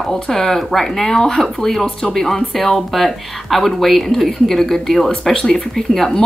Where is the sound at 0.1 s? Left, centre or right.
Centre.